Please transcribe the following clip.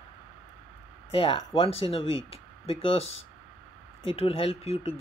Yeah, once in a week, because it will help you to